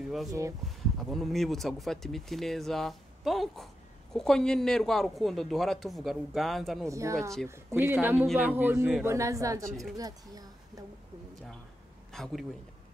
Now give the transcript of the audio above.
Ibibazo, abona umwibutsa gufata imiti neza. Donc kuko nyine rwa rukundo duhora tuvuga ruganza ni urwubakiye ku kuri kandi nyine Nibinamubaho rwizera nubona rukakira. azanzamutse uvuga ati: "Ya, ndagukunda." Ya, ntabwo uri wenyine.